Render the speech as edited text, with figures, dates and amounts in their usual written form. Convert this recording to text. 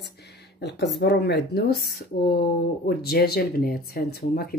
القزبر ومعدنوس والدجاجه البنات. ها نتوما.